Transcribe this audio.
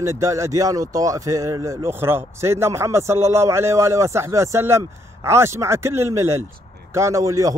الأديان والطوائف الأخرى. سيدنا محمد صلى الله عليه وآله وصحبه وسلم عاش مع كل الملل، كانوا اليهود.